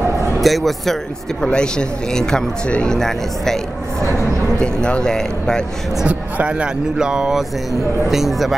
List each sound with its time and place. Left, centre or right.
0.4 s speech: centre
1.4 s speech: centre
6.0 s speech: centre